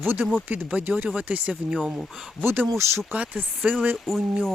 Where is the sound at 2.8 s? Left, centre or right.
Right.